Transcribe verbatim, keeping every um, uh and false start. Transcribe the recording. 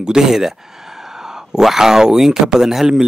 Gudaheeda waxa uu in ka badan hal.